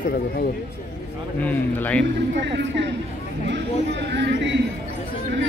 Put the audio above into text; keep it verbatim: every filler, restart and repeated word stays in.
Line.